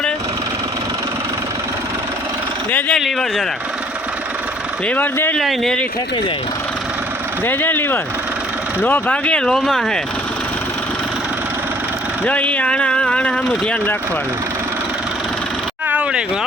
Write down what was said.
દે દે liver જરાક, liver દે એટલે નેરી ખેંચી જાય. દે દે લીવર, નો ભાગે લોમાં હે. જો એ આણા આણા સામું ધ્યાન રાખવાનું. આવડે ગયું.